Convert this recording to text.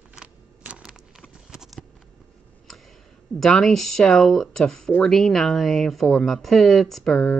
Donnie Shell to 49 for my Pittsburgh.